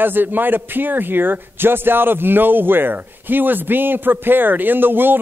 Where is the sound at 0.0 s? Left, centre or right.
Right.